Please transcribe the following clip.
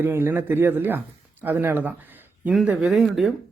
தெரியும், இல்லைன்னா தெரியாது இல்லையா? அதனால தான் இந்த விதையினுடைய.